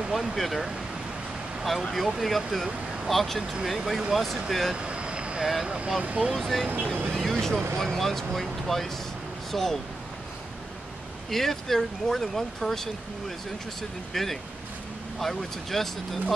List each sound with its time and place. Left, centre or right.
0.1 s speech: centre
4.7 s vehicle: right
5.4 s speech: centre
6.0 s speech: centre
6.3 s speech: centre
11.2 s speech: centre
14.1 s speech: centre